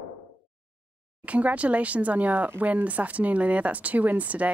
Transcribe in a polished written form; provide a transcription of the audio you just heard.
Congratulations on your win this afternoon, Linnea. That's 2 wins today.